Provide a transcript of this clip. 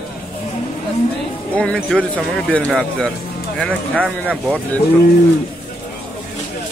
10 400 so'mga bermayaptilar. Yana kamgina bor deb.